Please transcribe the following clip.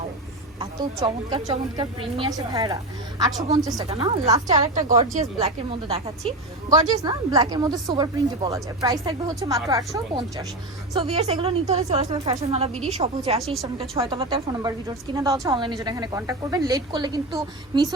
এত চমৎকার চমৎকার প্রিন্ট নিয়ে আসে ভাইয়ারা। 850 টাকা না? লাস্টে আরেকটা গর্জিয়াস ব্ল্যাকের মধ্যে দেখাচ্ছি। গর্জিয়াস না, ব্ল্যাকের মধ্যে সুপার প্রিন্ট বলা যায়। প্রাইস থাকবে হচ্ছে মাত্র 850। সো ভিউয়ার্স, এগুলো নিতে হলে চলে আসবে ফ্যাশন মালা বিডি, শপ হচ্ছে 80 ইসলামটা 6 তলাতে। Phone number videos কিনে দেওয়া আছে, অনলাইনে জন্য এখানে কন্ট্যাক্ট করবেন। লেট করলে কিন্তু মিস।